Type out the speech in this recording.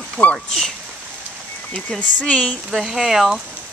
Porch. You can see the hail.